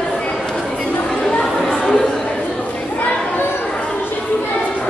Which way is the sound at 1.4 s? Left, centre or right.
Centre.